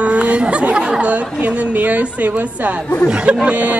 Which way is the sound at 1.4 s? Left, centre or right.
Right.